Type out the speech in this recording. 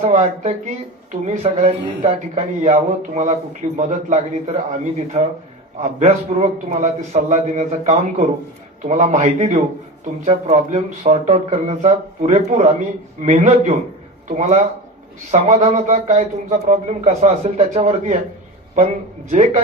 असं वाटतं की तुम्ही सगळ्यांनी त्या ठिकाणी यावं. तुम्हाला कुठली मदत लागली तर आम्ही तिथं अभ्यासपूर्वक तुम्हाला ते सल्ला देण्याचं काम करू, तुम्हाला माहिती देऊ. तुमच्या problem sort out करण्याचा पुरेपूर आम्ही मेहनत घेऊन तुम्हाला समाधान, आता काय तुमचा प्रॉब्लेम कसा असेल त्याच्यावरती आहे, पण जे काही.